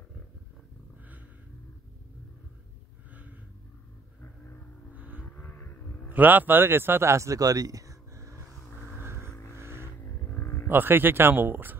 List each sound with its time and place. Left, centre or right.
4.9 s vehicle: centre
5.2 s vehicle: left
6.0 s speech: right
9.0 s vehicle: right
10.0 s a sound: left
10.7 s speech: right